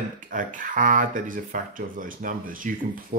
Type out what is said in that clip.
a card that is a factor of those numbers. You can